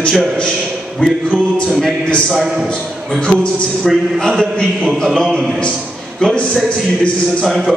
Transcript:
Church, we are called to make disciples. We're called to bring other people along on this. God has said to you, this is a time for